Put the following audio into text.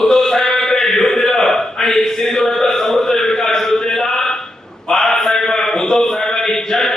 उद्धव साहेबांकडे लिहून दिलं आणि सिंधुरत्न समृद्ध विकास योजनेला बाळासाहेब उद्धव साहेबांनी जन्म.